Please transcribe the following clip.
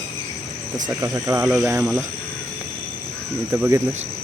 तर सकाळ सकाळ आलो व्यायामाला. मी तर बघितलं.